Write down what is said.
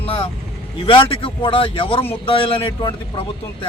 ఇవాటికి కూడా ఎవరు ముద్దాయిలు అనేటువంటిది ప్రభుత్వం.